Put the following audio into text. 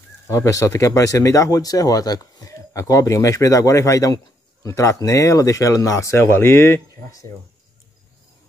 Ó, pessoal, tem que aparecer no meio da rua de Serrota. A cobrinha. O mestre Pedro agora vai dar um trato nela, deixar ela na selva ali. Na selva.